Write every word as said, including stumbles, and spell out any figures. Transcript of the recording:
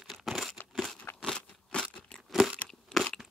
(no speech)